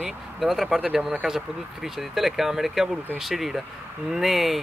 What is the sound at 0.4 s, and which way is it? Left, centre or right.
Speech, centre.